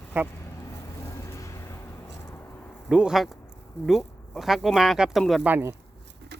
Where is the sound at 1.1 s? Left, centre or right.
Left.